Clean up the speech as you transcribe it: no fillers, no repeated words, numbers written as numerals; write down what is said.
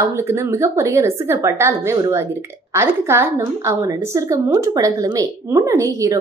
அவங்களுக்குன்னு மிகப்பெரிய ரசிகர் பட்டாலுமே உருவாகி இருக்கு. அதுக்கு காரணம் அவங்க நடிச்சிருக்க 3 படங்களுமே முன்னணி ஹீரோ.